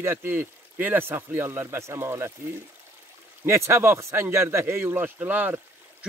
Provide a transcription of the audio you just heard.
غیرتی، بئله ساخلایارلار بس امانتی؟ نئچه واخت سنگرده هئی اولاشدیلار،